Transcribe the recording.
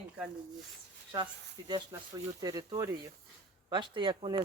Не їсть. Зараз підеш на свою територію. Бачите, як вони.